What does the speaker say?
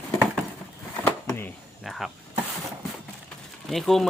นี่นะครับ นี่คู่มือ